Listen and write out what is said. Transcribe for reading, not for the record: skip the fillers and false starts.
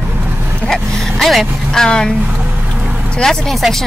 Okay. Anyway, so that's the paint section.